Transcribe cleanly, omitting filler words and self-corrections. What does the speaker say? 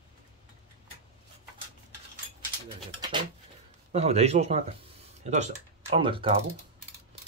Dan gaan we deze losmaken. En dat is de andere kabel.